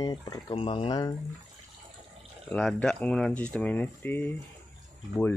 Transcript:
Perkembangan lada menggunakan sistem NFT boleh.